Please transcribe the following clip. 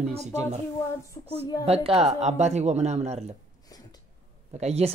ሲጀመር በቃ አባቴ ምናምን አይደለም በቃ።